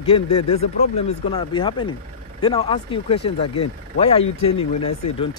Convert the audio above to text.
Again, there's a problem is going to be happening. Then I'll ask you questions again. Why are you turning when I say don't?